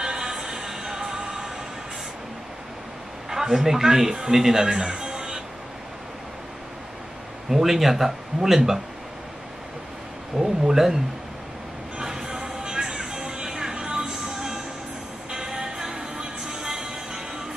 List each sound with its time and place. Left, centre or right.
0.0 s music: centre
3.3 s a man's voice: centre
4.6 s music: centre
7.4 s speech: centre
10.3 s speech: centre
12.0 s music: centre